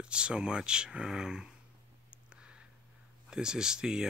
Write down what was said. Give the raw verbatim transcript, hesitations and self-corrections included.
So much. Um, this is the